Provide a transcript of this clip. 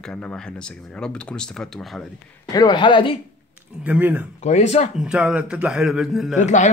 كأنما حنا ساكنين. يا رب تكونوا استفدتوا من الحلقة دي. حلوة الحلقة دي؟ جميلة. كويسة؟ ان شاء الله تطلع حلوة بإذن الله. تطلع حلوة.